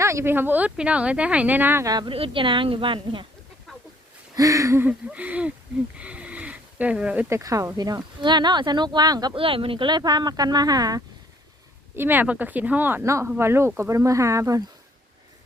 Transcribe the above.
เนาะอยู่พี่คำบ่อึดพี่น้องเอ้ยแต่ให้ในหน้ากับบ่อึดยานางอยู่บ้านนี่ค่ะ เอ้ยอึดแต่เข่าพี่น้องเอื้อเนาะสนุกว่างกับเอื้อยมันนี่ก็เลยพามากันมาหา อีแม่เพิ่นก็คิดฮอดเนาะเพราะว่าลูกก็บ่ได้มาหาเพิ่น